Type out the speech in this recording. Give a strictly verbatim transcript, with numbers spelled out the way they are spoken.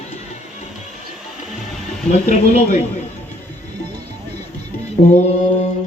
મંત્ર બોલો ભાઈ. ઓમ.